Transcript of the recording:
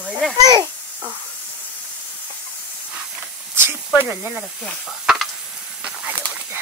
होइन? छिप पनि भन्दैन त के।